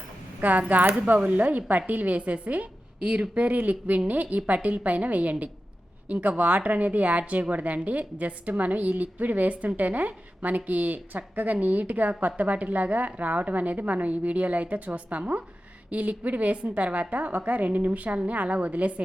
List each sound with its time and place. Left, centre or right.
0.4 s a woman's voice: right